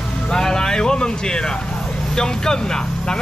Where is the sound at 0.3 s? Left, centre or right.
Centre.